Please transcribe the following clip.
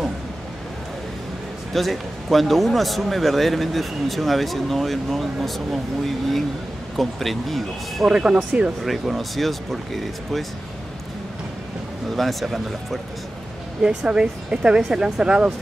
Entonces, cuando uno asume verdaderamente su función, a veces no somos muy bien comprendidos. O reconocidos. Reconocidos, porque después nos van cerrando las puertas. Y esta vez se le han cerrado a usted.